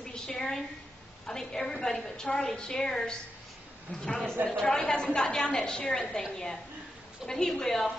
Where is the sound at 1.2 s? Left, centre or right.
Centre.